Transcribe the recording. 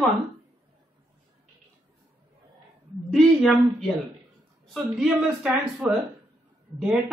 One, DML. So DML stands for Data.